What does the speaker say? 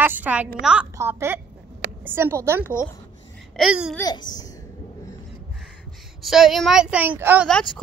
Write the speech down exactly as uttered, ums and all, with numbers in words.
Hashtag not pop it, simple dimple, is this. So you might think, oh, that's cool.